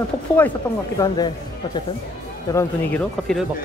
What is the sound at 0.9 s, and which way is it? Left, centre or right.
Speech, centre.